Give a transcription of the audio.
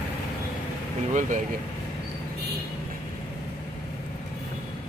कुछ बोल रहा है क्या?